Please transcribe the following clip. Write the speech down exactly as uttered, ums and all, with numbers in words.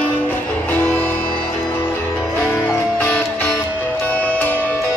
(no speech)